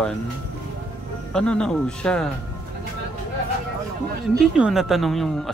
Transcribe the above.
Ano na ho siya? Hindi niyo natanong yung